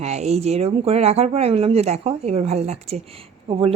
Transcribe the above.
হ্যাঁ, এই যে এরকম করে রাখার পর আমি বললাম যে দেখো এবার ভালো লাগছে। ও বললো।